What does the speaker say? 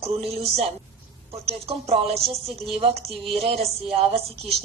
Krunu ili u zemlju. Početkom proleća se gljiva aktivira i rasejava se kišnim.